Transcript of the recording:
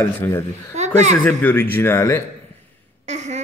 Insieme agli altri. Questo è esempio originale.